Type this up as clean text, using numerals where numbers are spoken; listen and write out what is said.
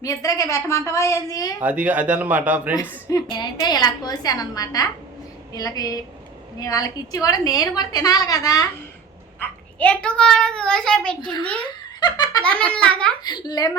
మీ ఇద్దరికి పెట్టమంటావా ఏంది? అదన్నమాట ఫ్రెండ్స్. నేనైతే ఇలా కోసాను అనమాట. వీళ్ళకి వాళ్ళకి ఇచ్చి కూడా నేను కూడా తినాలి కదా. ఎట్టు కూడా దోశ పెట్టింది లెమన్ లాగా. లెమన్.